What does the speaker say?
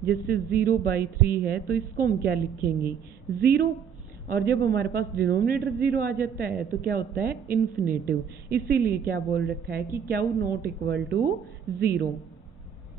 जैसे 0/3 है तो इसको हम क्या लिखेंगे, 0। और जब हमारे पास डिनोमिनेटर 0 आ जाता है तो क्या होता है, इन्फिनेटिव। इसीलिए क्या बोल रखा है कि Q not equal to 0।